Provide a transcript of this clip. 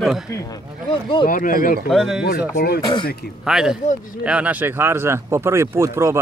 Stvarno je veliko, možeš poloviti s nekim. Hajde, evo našeg Harza, po prvi put proba.